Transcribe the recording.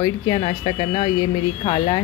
Avoid किया नाश्ता करना। और ये मेरी खाला।